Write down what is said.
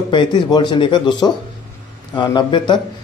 35 volt से लेकर 290 तक।